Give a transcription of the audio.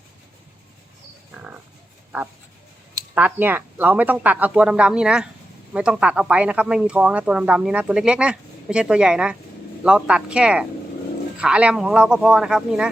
ตัดเนี่ยเราไม่ต้องตัดเอาตัวดำๆนี่นะ ไม่ต้องตัดเอาไปนะครับ ไม่มีทองนะตัวดำๆนี่นะตัวเล็กๆนะไม่ใช่ตัวใหญ่นะ เราตัดแค่ ขาแรมของเราก็พอนะครับนี่นะ